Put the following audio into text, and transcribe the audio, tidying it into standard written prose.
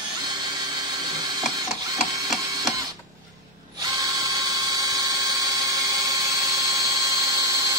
(no speech)